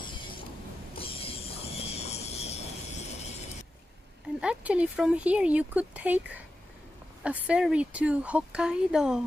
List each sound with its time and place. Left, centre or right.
0.0 s a sound: centre
0.9 s mechanisms: left
4.4 s speech: centre
7.2 s speech: centre